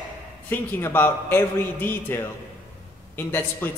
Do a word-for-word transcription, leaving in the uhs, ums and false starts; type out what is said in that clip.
Thinking about every detail in that split.